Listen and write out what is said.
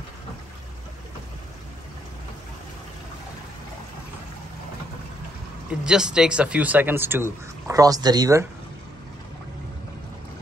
It just takes a few seconds to cross the river.